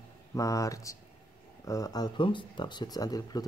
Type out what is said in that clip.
March album, Stop Switch Until Blue.